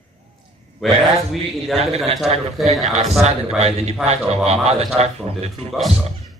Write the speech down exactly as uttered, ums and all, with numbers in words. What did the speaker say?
Whereas we in the Anglican Church of Kenya are saddened by the departure of our mother church from the true gospel.